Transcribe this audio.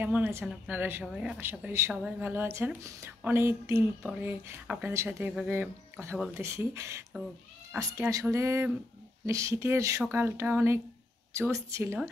কেমন আছেন আপনারা সবাই? আশা করি সবাই ভালো আছেন। অনেক দিন পরে আপনাদের সাথে এভাবে কথা বলতেছি। তো আজকে আসলে শীতের সকালটা অনেক জোশ ছিল।